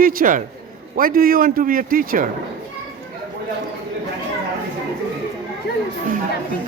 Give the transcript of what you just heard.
Teacher. Why do you want to be a teacher?